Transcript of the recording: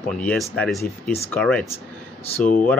On yes, that is if it's correct. So what